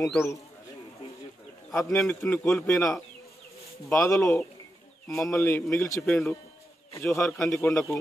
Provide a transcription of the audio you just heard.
ఉంటాడు. ఆత్మీయ మిత్రుని కోల్పోయిన బాధలో మమ్మల్ని మిగిల్చిపోయిండు. జోహార్ కందికొండకు.